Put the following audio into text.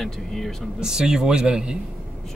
Into heat or something. So you've always been in heat?